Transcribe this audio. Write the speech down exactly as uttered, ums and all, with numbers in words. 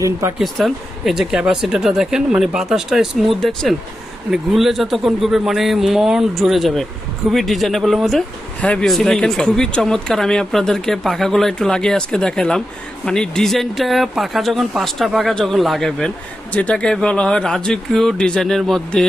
In Pakistan. এই যে ক্যাপাসিটিটা দেখেন, মানে বাতাসটা স্মুথ দেখছেন, মানে ঘুরলে যতক্ষণ ঘুরবে মানে মন জুড়ে যাবে। খুবই ডিজাইনেবলের মধ্যে হ্যাভি দেখেন, খুবই চমৎকার। আমি আপনাদেরকে পাখাগুলো একটু লাগিয়ে আজকে দেখালাম। মানে ডিজাইনটা, পাখা যখন পাঁচটা পাখা যখন লাগাবেন, যেটাকে বলা হয় রাজকীয় ডিজাইনের মধ্যে।